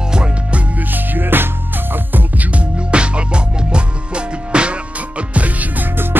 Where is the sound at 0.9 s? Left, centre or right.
Right.